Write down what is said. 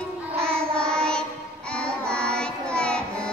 Alive, alive forever.